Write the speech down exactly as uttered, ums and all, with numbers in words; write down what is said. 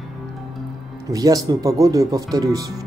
В ясную погоду, я повторюсь,